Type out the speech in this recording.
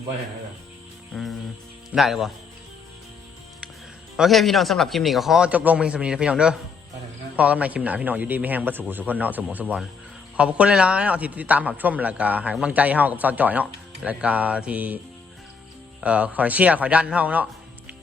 บ่ได้เหรอ ได้หรือบ่ โอเคพี่น้องสำหรับคลิปนี้ก็ขอจบลงเพียงส่ำนี้นะพี่น้องเด้อ ไปไหนนะ พอกันใหม่คลิปหน้าพี่น้องอยู่ดีไม่แห้งบัสสุขุสุขคนเนาะสมองสมบอลขอบคุณหลายๆเนาะที่ติดตามรับชมแล้วก็ให้กำลังใจเฮากับซอจอยเนาะแล้วก็ที่ คอยเชียร์คอยดันเฮาเนาะ